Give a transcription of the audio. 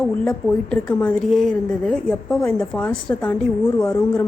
உள்ளே போயிட்டுருக்க மாதிரியே இருந்தது. எப்போ இந்த ஃபாரஸ்ட்டை தாண்டி ஊர் வருங்கிற.